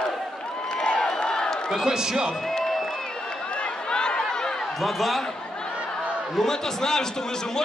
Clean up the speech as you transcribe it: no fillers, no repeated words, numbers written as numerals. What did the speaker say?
Какой счет? 2-2? Ну мы-то знаем, что мы же можем.